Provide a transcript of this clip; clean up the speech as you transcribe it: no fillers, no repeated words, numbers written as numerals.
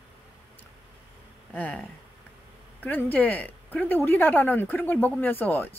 예. 그런데 우리나라는 그런 걸 먹으면서.